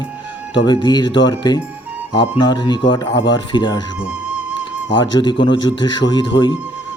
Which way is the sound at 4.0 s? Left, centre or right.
Centre.